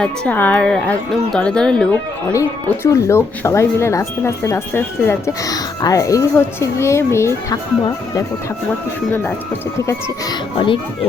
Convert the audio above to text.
যাচ্ছে। আর একদম দলে দলে লোক, অনেক প্রচুর লোক, সবাই মিলে নাচতে নাচতে নাচতে নাচতে যাচ্ছে। আর এই হচ্ছে গিয়ে মেয়ে ঠাকুমা, দেখো ঠাকুমা কি সুন্দর নাচ করছে, ঠিক আছে। অনেক।